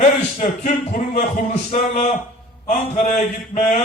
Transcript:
Her işte tüm kurum ve kuruluşlarla Ankara'ya gitmeye.